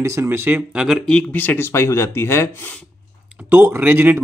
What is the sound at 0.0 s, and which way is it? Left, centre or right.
Speech, right.